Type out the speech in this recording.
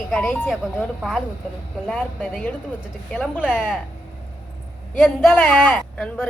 கடைசியாக கொஞ்சோண்டு பால் ஊற்றணும். நல்லா இருப்பேன். இதை எடுத்து வச்சுட்டு கிளம்புல எந்தல நண்பர்.